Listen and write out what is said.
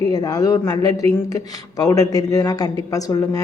ஏதாவது ஒரு நல்ல ட்ரிங்க் பவுடர் தெரிஞ்சதுன்னா கண்டிப்பாக சொல்லுங்கள்.